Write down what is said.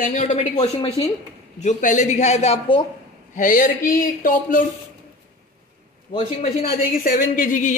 Semi automatic washing machine जो पहले दिखाया था आपको, हेयर की top load washing machine आ जाएगी 7 kg की।